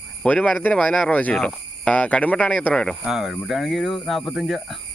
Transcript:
ഒരു മരത്തിന് 16 രൂപ വെച്ച് കിട്ടും. കടുമ്പട്ടാണെങ്കിൽ എത്ര കിട്ടും? കടുമ്പട്ടാണെങ്കിൽ ഒരു 45.